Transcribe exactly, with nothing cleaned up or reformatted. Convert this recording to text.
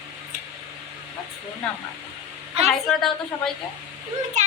আমার সোনা মা, হাই করে দাও তো সবাইকে।